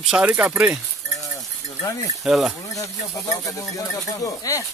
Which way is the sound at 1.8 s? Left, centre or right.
Left.